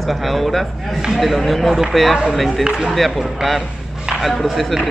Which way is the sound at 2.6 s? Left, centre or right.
Right.